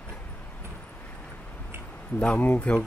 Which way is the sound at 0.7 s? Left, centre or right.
Left.